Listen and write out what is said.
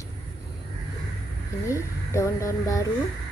Ini daun-daun baru.